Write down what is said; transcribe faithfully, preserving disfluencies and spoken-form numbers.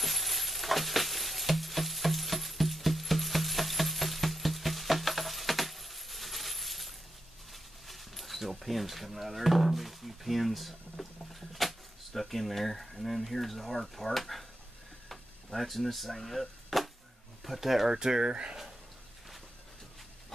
Still pins coming out of there. There'll be a few pins stuck in there. And then here's the hard part, latching this thing up. Put that right there.